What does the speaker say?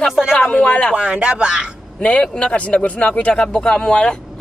Kabbo ka muwala. Ndaba. Naye Nakatinda gwe tunakuyita kabbo ka muwala.